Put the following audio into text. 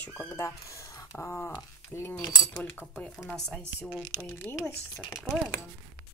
Когда линейка только у нас ICO появилась. Сейчас открою вам.